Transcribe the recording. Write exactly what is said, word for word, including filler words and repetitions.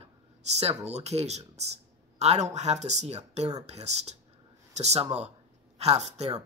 several occasions. I don't have to see a therapist to somehow have therapy.